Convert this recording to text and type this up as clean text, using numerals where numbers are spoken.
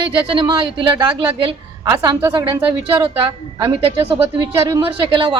ज्याच्याने महायुतीला डाग लागेल असा आमचा सगळ्यांचा विचार होता. आम्ही त्याच्यासोबत विचार विमर्श केला.